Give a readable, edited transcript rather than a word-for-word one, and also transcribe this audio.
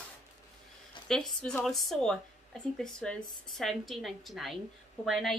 This was also, I think this was 17.99, but when I